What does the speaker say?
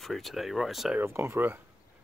Through today. Right, so I've gone for a